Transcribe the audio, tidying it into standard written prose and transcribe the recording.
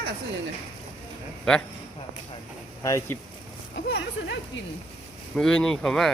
ซื้อหยังเนี่ย ไป ถ่ายคลิป เอาพวกมาซื้อแนวกิน มื้ออื่นยังเข้ามา